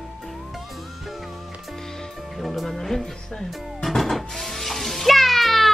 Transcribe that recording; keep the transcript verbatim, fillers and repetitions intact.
이 정도만 하면 됐어요.